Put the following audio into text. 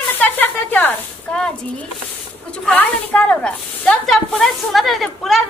Torture torture. का जी, कुछ कहा नहीं का रौरा? जब जब पूरा सुना थे पूरा।